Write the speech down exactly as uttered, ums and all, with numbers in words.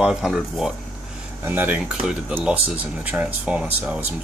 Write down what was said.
five hundred watt, and that included the losses in the transformer, so I was